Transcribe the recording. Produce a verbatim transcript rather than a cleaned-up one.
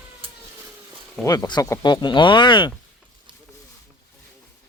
โอ้ยบักซกกระโปกมึงโอ้ย